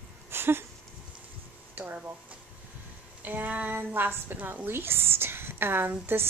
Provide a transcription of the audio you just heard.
Adorable. And last but not least, this